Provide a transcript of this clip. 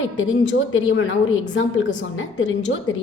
தெரிஞ்சோ தெரியாமல், நான் ஒரு எக்ஸாம்பிளுக்கு சொன்னேன், தெரிஞ்சோ.